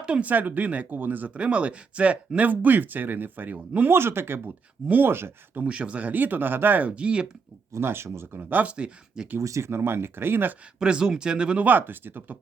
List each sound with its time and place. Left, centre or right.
0.0 s speech: centre; by 4.4 s right
4.4 s speech: right
5.6 s speech: centre
6.9 s speech: centre
7.7 s speech: right
8.4 s speech: right
8.7 s speech: centre
9.4 s speech: right
10.8 s speech: centre
11.6 s speech: right